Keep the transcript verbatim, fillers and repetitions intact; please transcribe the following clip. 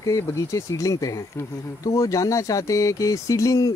के बगीचे सीडलिंग पे हैं, तो वो जानना चाहते हैं कि सीडलिंग।